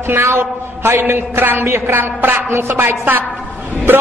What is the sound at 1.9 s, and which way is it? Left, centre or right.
A man's voice, right.